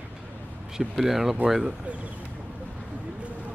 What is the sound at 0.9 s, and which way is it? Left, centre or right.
Speech, centre.